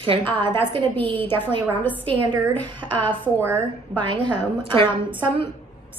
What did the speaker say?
Okay. That's going to be definitely around a standard for buying a home. Okay. Some